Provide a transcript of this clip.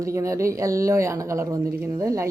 ഒരു യെല്ലോയാണ് കളർ വന്നിരിക്കുന്നത്.